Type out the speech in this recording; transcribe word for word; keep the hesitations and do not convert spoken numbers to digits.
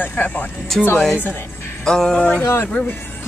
That crap on. It's on, Too late. Isn't it? Uh, Oh my god, where we?